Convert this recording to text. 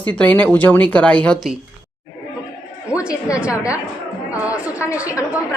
ઉપસ્થિત રહીને ઉજવણી કરાઈ હતી. હું ચેતના ચાવડા, સુથારનેશી અનુપમ.